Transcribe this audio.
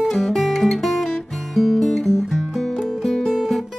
(no speech)